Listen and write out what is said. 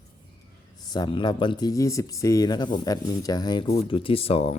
สำหรับวันที่ 24 นะครับผมแอดมินจะให้รูดอยู่ที่ 2